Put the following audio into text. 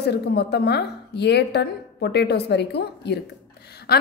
இருக்குது மொத்தமாக? ஏ ton potatoes வரைக்கும் இருக்குது.